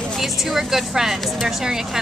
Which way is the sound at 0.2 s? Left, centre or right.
Centre.